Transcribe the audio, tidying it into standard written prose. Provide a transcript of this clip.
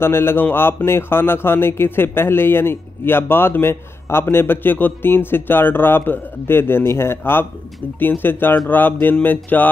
बताने लगा हूँ। आपने खाना खाने के से पहले यानी या बाद में आपने बच्चे को 3 से 4 ड्रॉप दे देनी है। आप 3 से 4 ड्रॉप दिन में 4।